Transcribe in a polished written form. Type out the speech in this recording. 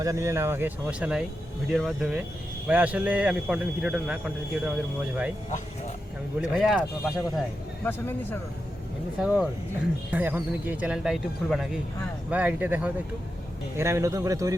মজা নিলেন আমাকে, সমস্যা নাই ভিডিওর মাধ্যমে। ভাই আসলে আমি কন্টেন্ট ক্রিয়েটর না, কন্টেন্ট ক্রিয়েটর আমাদের মজ ভাই। আমি বলি ভাইয়া তোমার বাসা কোথায়? বাসা মেদিনীসাগর। মেদিনীসাগর। এখন তুমি কি এই চ্যানেলটা ইউটিউব খুলবা নাকি? হ্যাঁ। ভাই আইডিটা দেখাও তো একটু। এখানে আমি নতুন করে তৈরি।